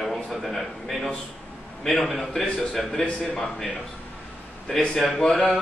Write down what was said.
Vamos a tener menos menos menos 13, o sea 13 más menos 13 al cuadrado.